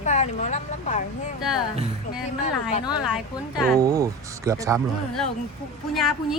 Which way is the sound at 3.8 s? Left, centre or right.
Centre.